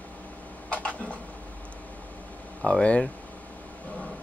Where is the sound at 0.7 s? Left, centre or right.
Left.